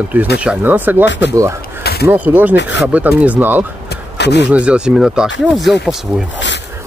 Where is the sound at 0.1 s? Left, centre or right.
Right.